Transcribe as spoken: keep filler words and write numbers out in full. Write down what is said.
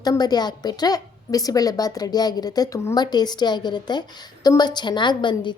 ಕೊತ್ತಂಬರಿ ಹಾಕ್ಬಿಟ್ರೆ ಬಿಸಿಬೇಳೆಬಾತ್ ರೆಡಿಯಾಗಿರುತ್ತೆ. ತುಂಬ ಟೇಸ್ಟಿಯಾಗಿರುತ್ತೆ, ತುಂಬ ಚೆನ್ನಾಗಿ ಬಂದಿತ್ತು.